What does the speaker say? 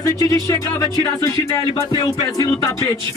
Antes de chegar, vai tirar seu chinelo e bater o pezinho no tapete.